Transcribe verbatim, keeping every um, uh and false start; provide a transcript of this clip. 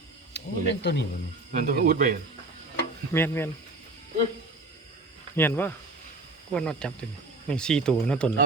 โอ้แม่นตัวนี้บ่นี่ นั่นตัวก็อุดไป แม่นแม่นแม่นบ่กว่าน็อตจับตัวนี้นี่สี่ตัวเนาะต้นเนาะ